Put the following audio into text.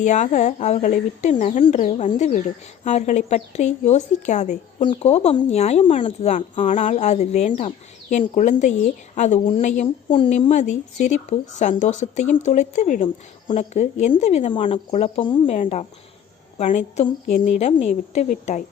அவர்களை விட்டு நகன்று வந்துவிடு. அவர்களை பற்றி யோசிக்காதே. உன் கோபம் நியாயமானதுதான், ஆனால் அது வேண்டாம் என் குழந்தையே. அது உன்னையும் உன் நிம்மதி, சிரிப்பு, சந்தோஷத்தையும் துளைத்து விடும். உனக்கு எந்த விதமான குழப்பமும் வேண்டாம். அனைத்தும் என்னிடம் நீ விட்டுவிட்டாய்.